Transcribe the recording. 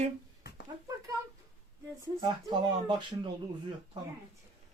Bak bakalım. Heh, tamam bak şimdi oldu, uzuyor. Tamam. Evet.